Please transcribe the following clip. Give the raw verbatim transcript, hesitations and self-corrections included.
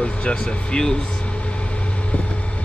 It's just a fuse.